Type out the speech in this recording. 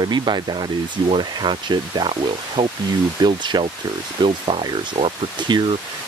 I mean by that is you want a hatchet that will help you build shelters, build fires, or procure